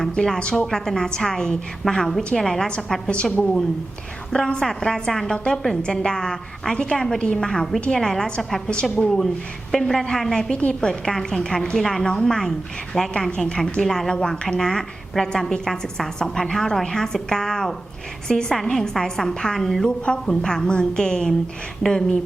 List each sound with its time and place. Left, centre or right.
0.0 s a woman's voice: centre
4.3 s a woman's voice: centre
8.6 s a woman's voice: centre